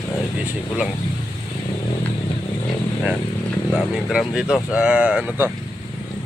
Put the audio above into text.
Ay, gising ko lang. Ayan, daming drum dito sa ano to.